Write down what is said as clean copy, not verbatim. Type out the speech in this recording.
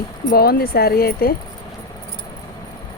బాగుంది శారీ అయితే.